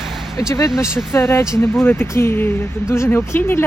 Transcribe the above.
Очевидно, що це речі не були такі дуже необхідні для.